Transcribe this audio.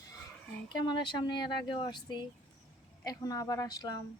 ক্যামেরার সামনে এর আগেও আসছি, এখন আবার আসলাম।